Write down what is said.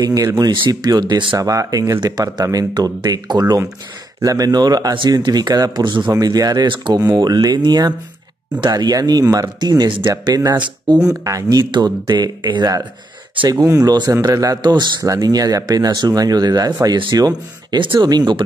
En el municipio de Sabá, en el departamento de Colón. La menor ha sido identificada por sus familiares como Lenia Dariani Martínez, de apenas un añito de edad. Según los relatos, la niña de apenas un año de edad falleció este domingo.